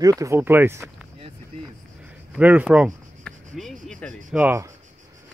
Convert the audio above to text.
Beautiful place. Yes, it is. Where you from? Me? Italy. Ah.